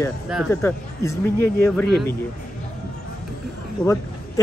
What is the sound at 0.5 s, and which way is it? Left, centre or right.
Speech, centre.